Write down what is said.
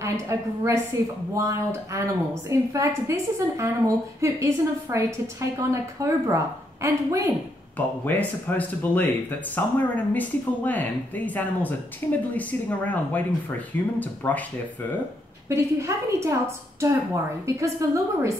And aggressive wild animals. In fact, this is an animal who isn't afraid to take on a cobra and win. But we're supposed to believe that somewhere in a mystical land, these animals are timidly sitting around waiting for a human to brush their fur? But if you have any doubts, don't worry, because Veluwa is